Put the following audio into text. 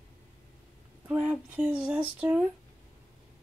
Grab the zester.